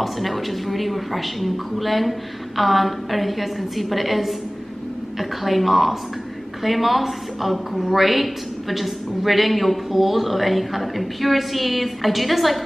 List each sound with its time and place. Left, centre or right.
0.0 s a woman's voice: centre
5.4 s a woman's voice: centre